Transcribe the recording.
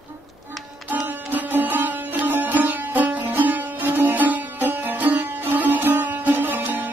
(no speech)